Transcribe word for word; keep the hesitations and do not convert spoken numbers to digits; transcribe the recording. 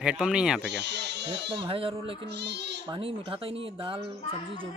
Head pump नहीं है यहाँ पे क्या? हेडपम्प है ज़रूर, लेकिन पानी मिठाता ही नहीं है। दाल सब्जी जो।